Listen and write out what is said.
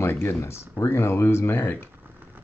My goodness, we're going to lose Merrick.